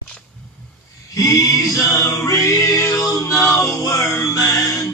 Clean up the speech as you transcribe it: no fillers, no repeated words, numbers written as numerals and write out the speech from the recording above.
He's a real nowhere man.